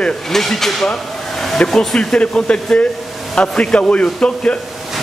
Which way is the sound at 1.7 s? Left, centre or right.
Centre.